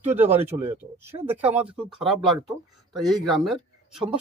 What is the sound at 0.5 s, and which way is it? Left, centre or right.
Speech, right.